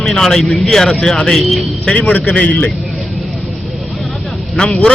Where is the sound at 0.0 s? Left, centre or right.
Centre.